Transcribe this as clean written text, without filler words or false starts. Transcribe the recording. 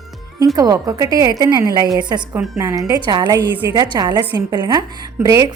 ఇంకా ఒక్కొక్కటి అయితే నేను ఇలా వేసేసుకుంటున్నానండి. చాలా ఈజీగా చాలా సింపుల్గా.